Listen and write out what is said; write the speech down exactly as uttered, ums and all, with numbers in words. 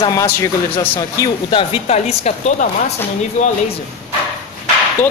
A massa de regularização aqui, o Davi talisca toda a massa no nível a laser. Toda